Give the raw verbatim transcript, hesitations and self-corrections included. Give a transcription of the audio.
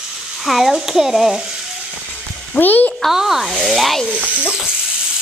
Hello Kitty. We are live. Look.